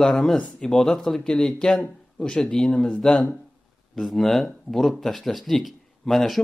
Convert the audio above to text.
Bobolarimiz ibodat qilib kelayotgan o'sha dinimizdan bizni burib tashlashlik, mana shu.